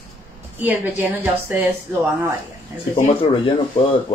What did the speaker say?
Y el relleno ya ustedes lo van a variar. Si pongo otro relleno, puedo decorar.